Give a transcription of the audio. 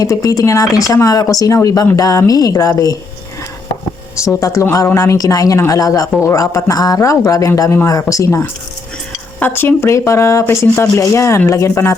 Ipipiting na natin siya, mga kakusina. Ibang dami, grabe. So 3 araw namin kinain niya ng alaga ko or 4 na araw. Grabe ang dami, mga kakusina. At syempre, para presentable, ayan, lagyan pa natin.